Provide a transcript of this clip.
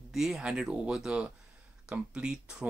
They handed over the complete throne.